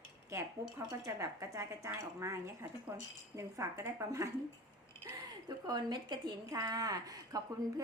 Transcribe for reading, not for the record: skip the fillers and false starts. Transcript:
แกะปุ๊บเขาก็จะแบบกระจายกระจายออกมาอย่างเงี้ยค่ะ ทุกคนหนึ่งฝักก็ได้ประมาณนี้ ทุกคนเม็ดกระถินค่ะ ขอบคุณเพื่อน